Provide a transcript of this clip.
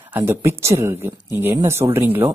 அந்த பிக்சர் இருக்கு. நீங்க என்ன சொல்றீங்களோ.